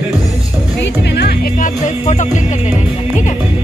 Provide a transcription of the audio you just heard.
बीच में ना एक आध फोटो क्लिक कर लेना इनका, ठीक है।